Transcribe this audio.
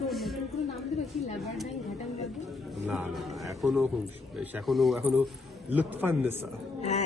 নতুন কোনো নাম দেবে কি ল্যাবার ব্যাংক ঘাটাল বাদে? না না না, এখনো লুৎফুন্নেসা। হ্যাঁ।